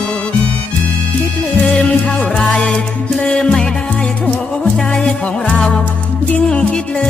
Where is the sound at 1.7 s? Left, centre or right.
Left.